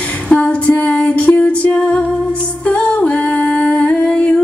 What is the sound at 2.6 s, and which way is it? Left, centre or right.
Humming, left.